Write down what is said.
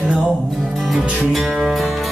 Lonely tree.